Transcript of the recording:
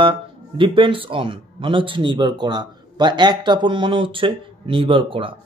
Depends on মানে হচ্ছে নির্ভর করা, বা অ্যাক্ট আপন মানে হচ্ছে নির্ভর করা।